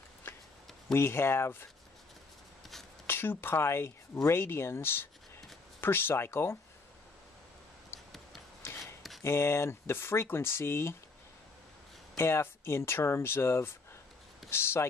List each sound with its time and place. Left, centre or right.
0.9 s speech: left
3.1 s speech: left
9.2 s speech: left
12.2 s speech: left